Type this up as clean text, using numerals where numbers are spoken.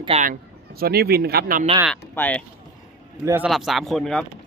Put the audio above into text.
กลาง ส่วนนี้วินครับนำหน้าไป เรือสลับ3คนครับ